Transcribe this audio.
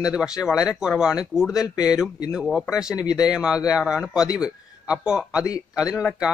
പക്ഷേ വളരെ കുറവാണ്. കൂടുതൽ പേരും ഇന്ന് ഓപ്പറേഷന് വിധേയമാകാറാണ് പതിവ്. അപ്പോൾ അതിനുള്ള